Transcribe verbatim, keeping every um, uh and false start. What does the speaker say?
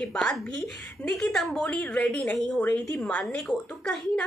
के बाद भी निकी तंबोली रेडी नहीं हो रही थी मानने को। तो कहीं ना।